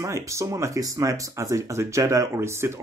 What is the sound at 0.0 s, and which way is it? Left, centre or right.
Speech, right.